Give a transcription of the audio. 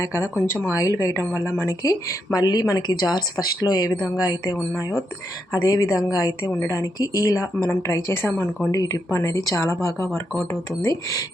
కదా, కొంచెం ఆయిల్ వేయటం వల్ల మనకి మళ్ళీ మనకి జార్స్ ఫస్ట్లో ఏ విధంగా అయితే ఉన్నాయో అదే విధంగా అయితే ఉండడానికి ఇలా మనం ట్రై చేసామనుకోండి, ఈ టిప్ అనేది చాలా బాగా వర్కౌట్ అవుతుంది.